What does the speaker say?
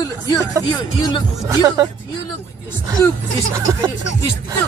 You look stupid.